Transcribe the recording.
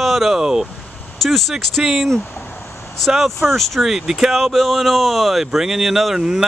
Auto, 216 South 1st Street, DeKalb, Illinois, bringing you another